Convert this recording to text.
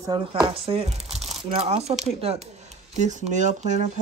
75 cents. And I also picked up this meal planner.